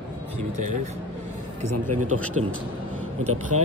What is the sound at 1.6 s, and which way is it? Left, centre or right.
A man's voice, right.